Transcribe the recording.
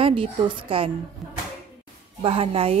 Ditoskan. Bahan lain.